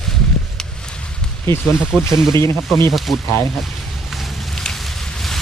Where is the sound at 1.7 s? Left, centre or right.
Centre.